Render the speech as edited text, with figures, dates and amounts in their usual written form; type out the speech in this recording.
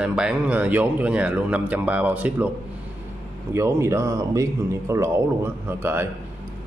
Em bán vốn cho cả nhà luôn, 530 bao ship luôn. Vốn gì đó không biết, hình như có lỗ luôn á, thôi kệ.